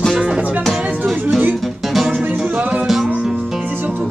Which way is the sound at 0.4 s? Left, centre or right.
Right.